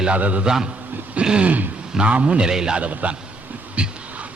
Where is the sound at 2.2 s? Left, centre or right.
Right.